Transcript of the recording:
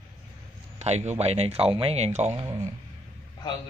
Thầy cái bầy này cầu mấy ngàn con á. Hơn.